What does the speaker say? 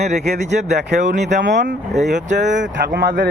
রেখে দিচ্ছে, দেখেও নি তেমন। এই হচ্ছে ঠাকুমাদের।